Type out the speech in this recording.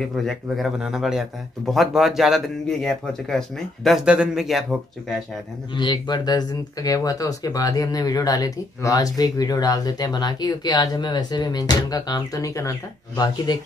Project वगैरह बनाना पड़ जाता है, तो बहुत बहुत ज्यादा दिन भी गैप हो चुका है इसमें, 10-10 दिन भी गैप हो चुका है शायद, है ना। एक बार 10 दिन का गैप हुआ था, उसके बाद ही हमने वीडियो डाली थी। तो आज भी एक वीडियो डाल देते हैं बना के, क्योंकि आज हमें वैसे भी मेन चैनल का काम तो नहीं करना था। बाकी देखते।